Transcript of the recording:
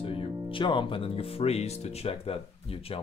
So you jump and then you freeze to check that you jump.